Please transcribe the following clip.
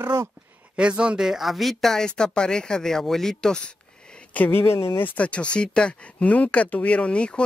Es donde habita esta pareja de abuelitos que viven en esta chocita. Nunca tuvieron hijos.